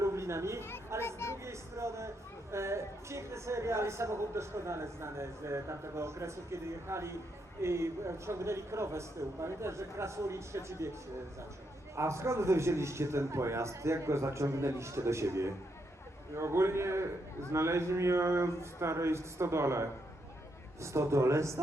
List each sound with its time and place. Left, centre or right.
0.0 s chatter: right
1.0 s speech: left
1.5 s speech: right
11.9 s a man's voice: right